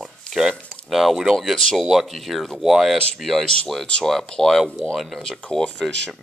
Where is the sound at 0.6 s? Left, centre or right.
Centre.